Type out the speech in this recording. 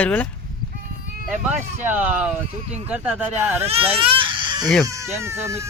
પેલા. એ બસ શૂટિંગ કરતા તારે આ હરેશભાઈ. એમ. કેમ છો મિત્રો?